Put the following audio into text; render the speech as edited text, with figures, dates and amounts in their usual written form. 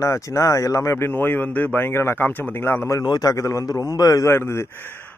ஆச்சுன்னா எல்லாமே அப்படியே நோய் வந்து பயங்கர, நான் காமிச்சேன் பார்த்தீங்களா, அந்த மாதிரி நோய் தாக்குதல் வந்து ரொம்ப இதுவாக இருந்தது.